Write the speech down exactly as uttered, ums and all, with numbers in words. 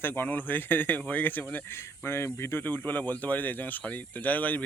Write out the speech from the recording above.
গন্ডগোল হয়ে গেছে হয়ে গেছে মানে মানে ভিডিওতে উল্টোপাল্টা বলতে পারি, এই জন্য সরি। তো যাই হোক।